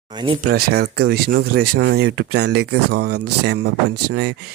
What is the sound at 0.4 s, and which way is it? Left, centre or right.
Speech, right.